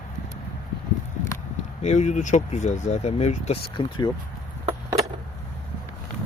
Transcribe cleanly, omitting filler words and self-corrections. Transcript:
Mevcudu çok güzel zaten. Mevcutta sıkıntı yok.